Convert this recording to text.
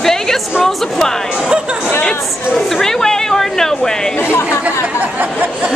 Vegas rules apply. It's three-way or no way.